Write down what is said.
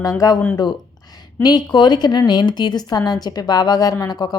మౌనంగా ఉండు, నీ కోరికను నేను తీరుస్తాను అని చెప్పి బాబాగారు మనకు ఒక